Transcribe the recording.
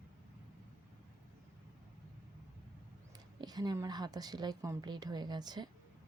এখানে আমার হাতা সেলাই কমপ্লিট হয়ে গেছে।